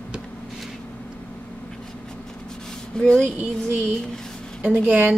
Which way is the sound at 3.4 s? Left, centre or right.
Right.